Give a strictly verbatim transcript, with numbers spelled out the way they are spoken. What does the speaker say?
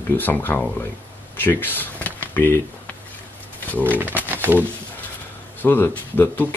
Build some kind of like chicks bed. So so so the the two.